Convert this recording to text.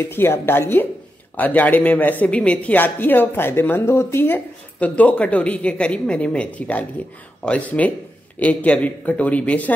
मेथी आप डालिए, और जाड़े में वैसे भी मेथी आती है और फायदेमंद होती है, तो 2 कटोरी के करीब मैंने मेथी डाली है। और इसमें 1 कटोरी बेसन।